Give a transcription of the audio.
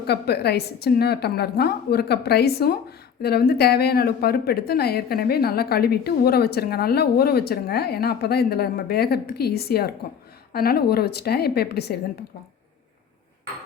Cup rice, சின்ன tumbler தான். ஒரு கப் ரைஸும் இதில் வந்து தேவையான அளவு பருப்பு எடுத்து நான் ஏற்கனவே நல்லா கழுவிட்டு ஊற வச்சுருங்க. நல்லா ஊற வச்சுருங்க. ஏன்னா அப்போ தான் இதில் நம்ம வேகிறதுக்கு ஈஸியாக இருக்கும். அதனால் ஊற வச்சுட்டேன். இப்போ எப்படி செய்யுதுன்னு பார்க்கலாம்.